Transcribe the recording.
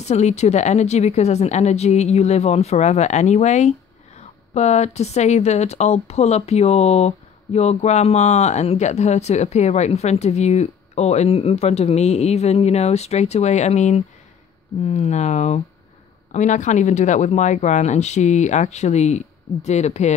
Instantly to the energy, because as an energy, you live on forever anyway. But to say that I'll pull up your grandma and get her to appear right in front of you, or in front of me even, you know, straight away, I mean, no. I mean, I can't even do that with my gran, and she actually did appear.